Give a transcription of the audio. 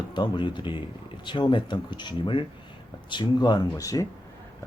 우리들이 체험했던 그 주님을 증거하는 것이.